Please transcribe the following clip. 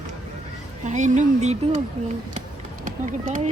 അതിനുന്തിയിട്ട് നോക്കണം, നോക്കട്ടെ.